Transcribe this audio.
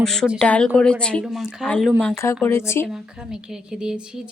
মুসুর ডাল করেছি, আলু মাখা করেছি, মাখা মেখে রেখে দিয়েছি।